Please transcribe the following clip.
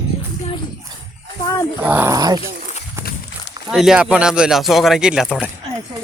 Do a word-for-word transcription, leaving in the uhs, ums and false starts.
એટલે પણ આમ તો એટલે છોકરા કેટલા તોડે.